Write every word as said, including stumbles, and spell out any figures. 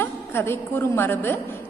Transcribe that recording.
கதை கூறும் மரபு.